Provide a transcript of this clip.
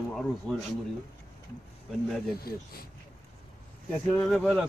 معروف طول عمري بالنادي الفيصل، لكن أنا بلا.